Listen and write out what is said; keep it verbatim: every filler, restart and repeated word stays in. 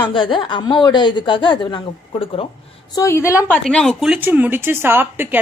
நாங்கள் அதை அம்மாவோட இதுக்காக அதை நாங்கள் கொடுக்குறோம். ஸோ இதெல்லாம் பார்த்தீங்கன்னா அவங்க குளிச்சு முடிச்சு சாப்பிட்டு.